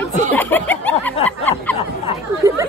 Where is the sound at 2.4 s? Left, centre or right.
Centre.